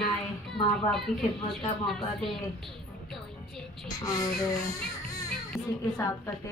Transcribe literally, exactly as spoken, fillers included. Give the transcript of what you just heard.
आए, माँ बाप की खिदमत का मौका दे और इसी के साथ करते।